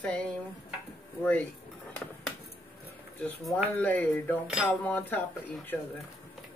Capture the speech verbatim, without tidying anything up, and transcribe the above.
Same rate. Just one layer. Don't pile them on top of each other.